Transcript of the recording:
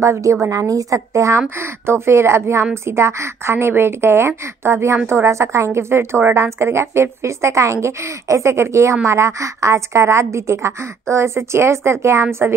Video बना नहीं सकते हम, तो फिर अभी हम सीधा खाने बैठ गए हैं। तो अभी हम थोड़ा सा खाएंगे, फिर थोड़ा डांस करेंगे, फिर फिर से खाएंगे, ऐसे करके हमारा आज का रात बीतेगा। तो ऐसे चीयर्स करके हम सभी।